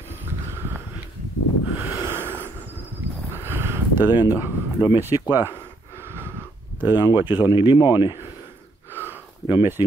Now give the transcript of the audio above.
State vedendo? Li ho messi qua, ancora ci sono i limoni, li ho messi.